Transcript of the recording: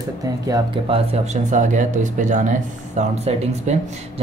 सकते हैं कि आपके पास ये ऑप्शन आ गया है, तो इस पे जाना है साउंड सेटिंग्स पे।